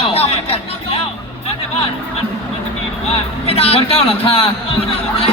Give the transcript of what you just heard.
เก้าขอนแก่น แล้วในบ้านมันจะมีแบบว่า วัดเก้าหลังคา